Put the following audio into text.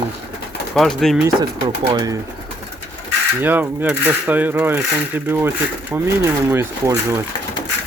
Кожний місяць пропаюють. Я якби стараюсь антибіотик по мінімуму использовать.